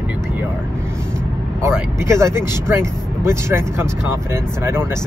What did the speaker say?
New PR. All right, because I think with strength comes confidence, and I don't necessarily